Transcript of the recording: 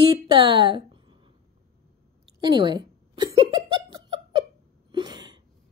Anyway.